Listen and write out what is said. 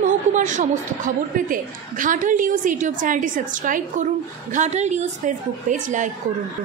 মহকুমার সমস্ত খবর পেতে ঘাটাল নিউজ ইউটিউব চ্যানেলটি সাবস্ক্রাইব করুন, Ghatal news Facebook page like করুন।